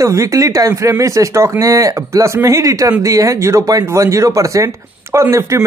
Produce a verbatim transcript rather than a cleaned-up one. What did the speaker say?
Weekly time frame में इस stock ने प्लस में ही रिटर्न दिए हैं zero point one zero percent और निफ्टी।